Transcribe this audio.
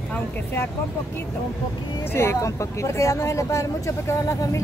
Aunque sea con poquito. Con poquito. Sí, con poquito. Porque ya no se les va a dar mucho porque ahora la familia.